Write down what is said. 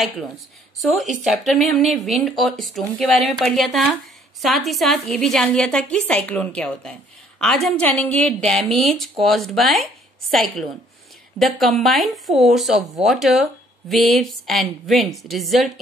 Cyclones. सो इस chapter में हमने विंड और स्टॉर्म के बारे में पढ़ लिया था, साथ ही साथ ये भी जान लिया था कि साइक्लोन क्या होता है। आज हम जानेंगे damage caused by cyclone. The combined force of water, waves and winds result